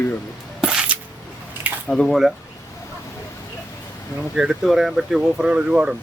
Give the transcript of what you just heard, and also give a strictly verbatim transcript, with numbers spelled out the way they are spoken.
രൂപയുള്ളൂ. അതുപോലെ നമുക്ക് എടുത്തു പറയാൻ പറ്റിയ ഓഫറുകൾ ഒരുപാടുണ്ട്.